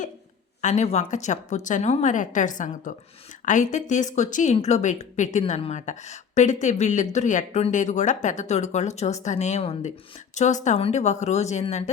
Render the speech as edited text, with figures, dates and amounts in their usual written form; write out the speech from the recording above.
అనే వంక చెప్పొచ్చనో మరి ఎట్టాడు సంగతో. అయితే తీసుకొచ్చి ఇంట్లో పెట్టిందనమాట. పెడితే వీళ్ళిద్దరూ ఎట్టుండేది కూడా పెద్ద తోడుకోళ్ళు చూస్తానే ఉంది. చూస్తూ ఉండి ఒకరోజు ఏంటంటే.